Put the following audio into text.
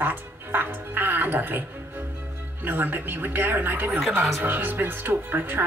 Fat, fat, and ugly. No one but me would dare, and I did not. Recognize her. She's been stalked by